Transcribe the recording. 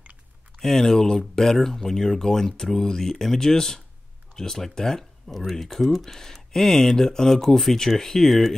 And it will look better when you're going through the images, just like that. Really cool. And another cool feature here.